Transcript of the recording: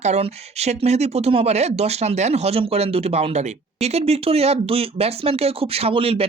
কারণ শেখ মেহেদী প্রথম ওভারে 10 রান দেন, হজম করেন দুটি বাউন্ডারি। ক্রিকেট ভিক্টোরিয়ার দুই ব্যাটসম্যানকে খুব সাবলীল।